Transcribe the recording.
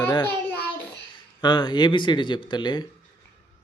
కదా. ABCD చెప్పు తల్లి.